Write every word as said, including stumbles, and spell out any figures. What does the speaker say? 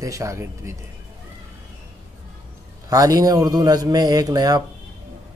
थे, शागिर्द भी थे। हाली ने उर्दू नज़्म में एक नया।